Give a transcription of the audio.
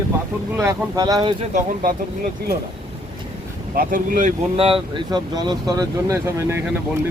পাথরগুলো এখন ফেলা হয়েছে, তখন পাথরগুলো ছিল না। পাথরগুলো এই বন্যার এইসব জলস্তরের জন্য এসব এনে এখানে বোল্ডিং।